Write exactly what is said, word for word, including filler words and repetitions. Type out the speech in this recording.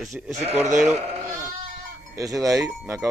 Ese, ese cordero, ese de ahí, me acaba.